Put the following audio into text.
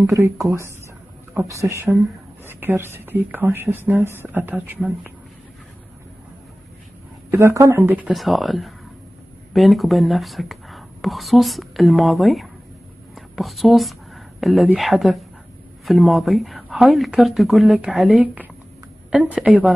Angry Ghosts, Obsession, Scarcity, Consciousness, Attachment. إذا كان عندك تساؤل بينك وبين نفسك بخصوص الماضي، بخصوص الذي حدث في الماضي، هاي الكرت يقول لك عليك أنت أيضا.